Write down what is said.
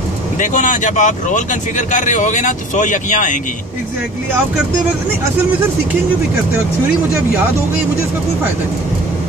देखो ना, जब आप रोल कॉन्फ़िगर कर रहे होगे ना तो 100 यकियां आएंगी। एग्जैक्टली, आप करते वक्त नहीं, असल में सर सीखेंगे भी करते वक्त। थ्योरी मुझे अब याद हो गई, मुझे इसका कोई फायदा नहीं।